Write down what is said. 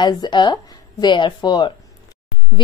As a wherefore.